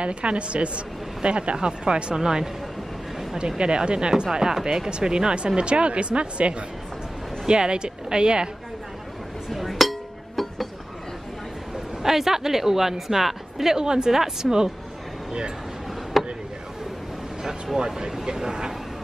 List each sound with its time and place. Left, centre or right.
0.0 s speech: right; by 4.8 s centre
4.8 s speech: right
9.5 s clink: centre
12.0 s speech: centre
13.7 s speech: right
16.1 s a sound: centre
17.7 s speech: right